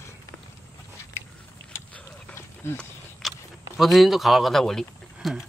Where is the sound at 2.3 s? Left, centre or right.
Left.